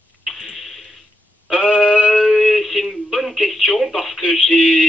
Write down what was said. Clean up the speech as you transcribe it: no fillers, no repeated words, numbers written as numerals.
C'est une bonne question parce que j'ai